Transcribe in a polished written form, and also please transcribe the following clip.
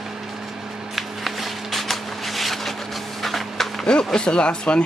Oh, what's the last one?